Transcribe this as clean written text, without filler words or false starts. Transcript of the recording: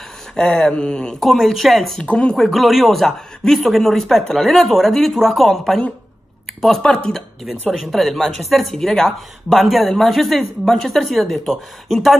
come il Chelsea, comunque gloriosa, visto che non rispetta l'allenatore. Addirittura Kompany, post partita, difensore centrale del Manchester City, regà, bandiera del Manchester City, ha detto: in tanti